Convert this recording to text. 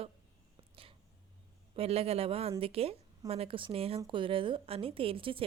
వెళ్ళగలవా? అందుకే మనకు స్నేహం కుదరదు అని తేల్చి.